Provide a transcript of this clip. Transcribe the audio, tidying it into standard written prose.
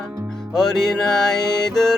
어린아이들.